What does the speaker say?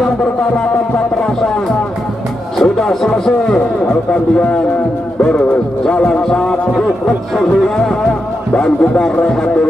Yang pertama tanpa terasa sudah selesai. Pertandingan berjalan sangat cepat, saudara, dan kita rehat dulu.